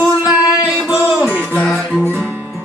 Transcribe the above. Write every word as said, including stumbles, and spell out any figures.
ライブみたい。